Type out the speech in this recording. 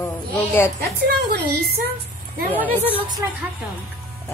Go get. That's longganisa? Then what does it look like hot dog?